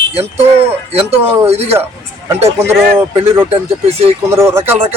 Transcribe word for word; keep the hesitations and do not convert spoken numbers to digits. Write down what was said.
ఎంతో ఎంతో ఇదిగా, అంటే కొందరు పెళ్లి రొట్టె అని చెప్పేసి, కొందరు రకాల రకాల.